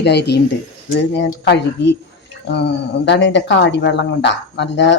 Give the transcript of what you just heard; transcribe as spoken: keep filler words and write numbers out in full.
അരിയുണ്ട്. ഇത് ഞാൻ കഴുകി, എന്താണ് ഇതിന്റെ കാടി വെള്ളം കൊണ്ടാ നല്ല.